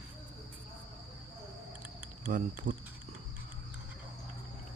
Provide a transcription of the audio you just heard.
วันพุธ